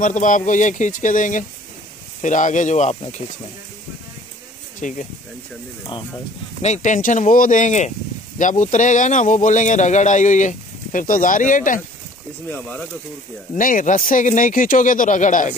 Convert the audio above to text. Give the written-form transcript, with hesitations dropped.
मरतबा आपको ये खींच के देंगे, फिर आगे जो आपने खींचना है, ठीक है। टेंशन नहीं। हाँ बस, नहीं टेंशन वो देंगे, जब उतरेगा ना वो बोलेंगे रगड़ आई हुई है, फिर तो जारी है टेंशन। इसमें हमारा कसूर क्या है? नहीं, रस्से नहीं खींचोगे तो रगड़ आएगी।